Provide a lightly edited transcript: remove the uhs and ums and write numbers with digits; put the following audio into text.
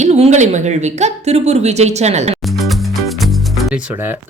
உங்களை மகிழ்விக்க திருப்பூர் விஜய் சேனல். சுட.